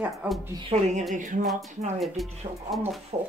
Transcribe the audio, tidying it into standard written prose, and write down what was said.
Ja, ook die slinger is nat. Nou ja, dit is ook allemaal vocht.